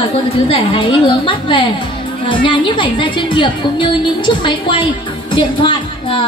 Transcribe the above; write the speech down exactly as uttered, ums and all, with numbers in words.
Cô chú rể hãy hướng mắt về nhà nhiếp ảnh gia chuyên nghiệp cũng như những chiếc máy quay, điện thoại.